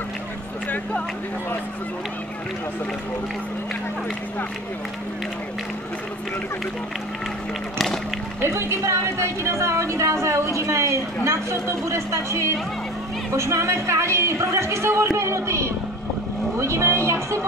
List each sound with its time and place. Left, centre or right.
8.4 s speech: right